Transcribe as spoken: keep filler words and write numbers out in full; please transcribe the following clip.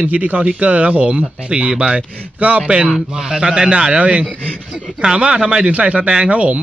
Critical Trigger ครับผมสี่ใบ ก็เป็น standard แล้วเอง ถามว่าทำไมถึงใส่ stand ครับผม